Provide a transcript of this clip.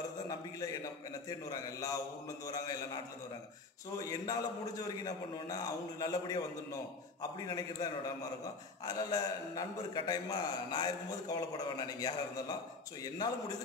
தான் நம்பிக்கையில் என்னை தேடின்னு வராங்க. எல்லா ஊர்லேருந்து வராங்க, எல்லா நாட்டிலேருந்து வராங்க. ஸோ என்னால் முடிஞ்ச வரைக்கும் என்ன பண்ணுவேன்னா, அவங்களுக்கு நல்லபடியாக வந்துடணும் அப்படின்னு நினைக்கிறது தான் என்னோட எண்ணமாக இருக்கும். அதனால் நண்பர் கட்டாயமாக நான் இருக்கும்போது கவலைப்பட வேணாம், நீங்கள் யாராக இருந்தாலும். ஸோ என்னால் முடிஞ்சது.